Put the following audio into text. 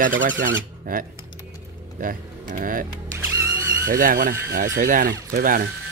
Đây cho các bác xem này. Đấy. Đây, đấy. Xoáy ra các bác này. Đấy, xoáy ra này, xoáy vào này.